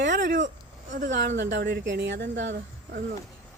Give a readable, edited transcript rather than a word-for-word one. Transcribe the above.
വേറൊരു ഇത് കാണുന്നുണ്ട് അവിടെ ഒരു കെണി, അതെന്താ അത്? അതൊന്ന്.